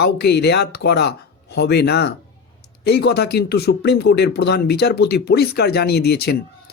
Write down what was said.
কাউকেই রেয়াত করা হবে না। এই কথা কিন্তু সুপ্রিম কোর্টের প্রধান বিচারপতি পরিষ্কার জানিয়ে দিয়েছেন।